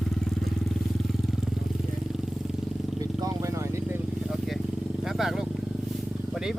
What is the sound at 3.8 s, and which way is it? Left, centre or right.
Vehicle, right.